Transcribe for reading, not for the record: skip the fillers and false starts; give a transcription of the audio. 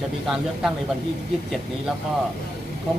จะมีการเลือกตั้งในวันที่ 27 นี้แล้วก็